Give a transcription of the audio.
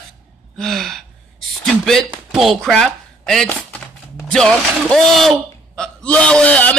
Stupid bullcrap, and it's dumb. Oh! Lower, I'm